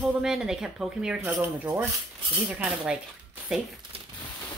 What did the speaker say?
Hold them in, and they kept poking me every time I go in the drawer. So these are kind of like safe.